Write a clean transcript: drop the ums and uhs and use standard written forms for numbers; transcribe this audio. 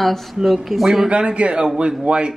Look, you see? We were going to get a wig white.